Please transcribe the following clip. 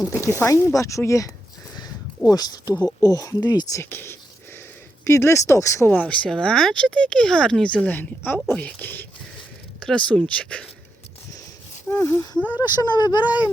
Такі файні, бачу, є. Ось тут того. О, дивіться, який. Під листок сховався. Бачите, який гарний зелений. А о, який красунчик. Ага, зараз ще навибираємо.